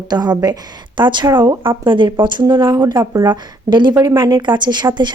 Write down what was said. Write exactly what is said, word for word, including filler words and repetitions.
হবে। তাছাড়াও আপনাদের পছন্দ না হলে আপনারা ডেলিভারি ম্যানের কাছে সাথে।